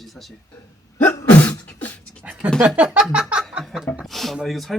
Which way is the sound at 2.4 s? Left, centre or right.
Centre.